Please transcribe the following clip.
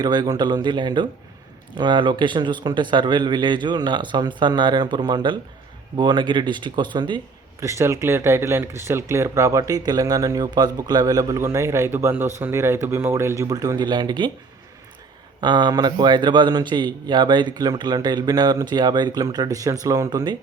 20 గుంటలు ఉంది land. Location చూసుకుంటే సర్వేల్ విలేజ్, సంస్థాన్ నారాయణపూర్ మండల్, భువనగిరి డిస్టిక్ వస్తుంది. Crystal clear title and crystal clear property. Telangana new పాస్బుక్లు అవైలబుల్గా ఉన్నాయి. రైతు బంధు వస్తుంది, రైతు బీమా కూడా ఎలిజిబిలిటీ ఉంది ల్యాండ్కి. మనకు హైదరాబాద్ నుంచి 55 కిలోమీటర్లు, అంటే ఎల్బీ నగర్ నుంచి 55 కిలోమీటర్ల డిస్టెన్స్లో ఉంటుంది.